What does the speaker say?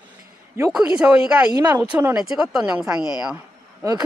요 크기 저희가 25,000원에 찍었던 영상이에요.